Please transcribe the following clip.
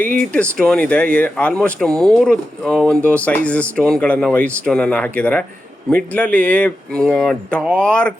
White stone ಇದೆ. Almost ಮೂರು ಒಂದು ಸೈಜ್ ಸ್ಟೋನ್ಗಳನ್ನು, ವೈಟ್ ಸ್ಟೋನನ್ನು ಹಾಕಿದ್ದಾರೆ. ಮಿಡ್ಲಲ್ಲಿ ಡಾರ್ಕ್.